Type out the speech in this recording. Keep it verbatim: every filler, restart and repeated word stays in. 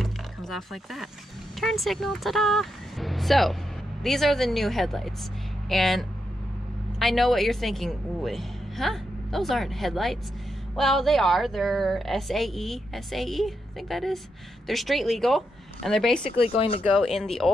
Comes off like that. Turn signal, ta-da! So these are the new headlights, and I know what you're thinking, huh? Those aren't headlights. Well, they are. They're S A E, S A E, I think that is. They're street legal, and they're basically going to go in the old